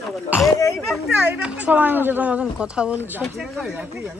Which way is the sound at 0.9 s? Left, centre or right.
Centre.